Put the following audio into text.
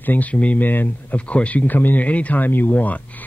Things for me, man. Of course, you can come in here anytime you want.